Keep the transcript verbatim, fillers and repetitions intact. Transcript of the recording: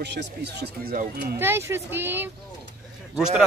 Się spis wszystkich załóg. Cześć wszystkim! Już teraz.